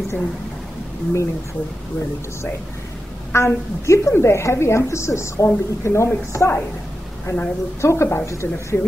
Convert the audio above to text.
Anything meaningful really to say. And given their heavy emphasis on the economic side, and I will talk about it in a few